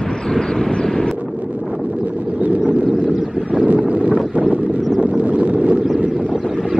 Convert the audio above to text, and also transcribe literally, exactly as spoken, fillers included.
(no speech)